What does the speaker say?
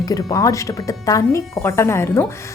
എനിക്ക് ഒരുപാട് ഇഷ്ടപ്പെട്ട് തനി കോട്ടൺ ആയിരുന്നു.